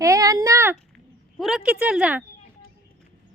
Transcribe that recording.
ए अण्णा, उरक की, चल जा.